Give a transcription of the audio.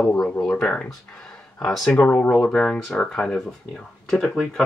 Double row roller bearings. Single row roller bearings are kind of, typically